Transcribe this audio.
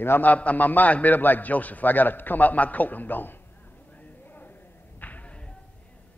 My mind's made up like Joseph. I got to come out my coat, I'm gone.